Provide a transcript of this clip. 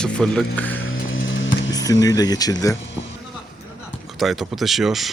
Sıfırlık üstünlüğüyle geçildi. Kutay topu taşıyor.